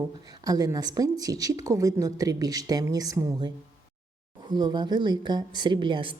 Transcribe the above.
але на спинці чітко видно три більш темні смуги. Голова велика, срібляста.